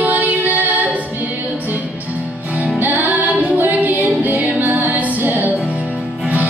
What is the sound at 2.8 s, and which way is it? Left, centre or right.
Music, right.